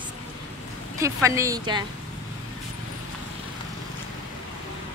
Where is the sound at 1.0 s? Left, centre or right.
Centre.